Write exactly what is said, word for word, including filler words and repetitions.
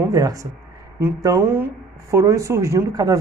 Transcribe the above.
Conversa. Então, foram surgindo cada